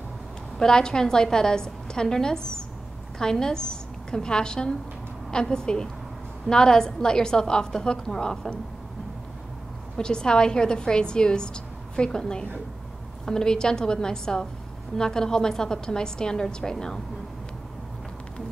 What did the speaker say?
But I translate that as tenderness, kindness, compassion, empathy, not as let yourself off the hook more often, which is how I hear the phrase used frequently. I'm going to be gentle with myself. I'm not going to hold myself up to my standards right now.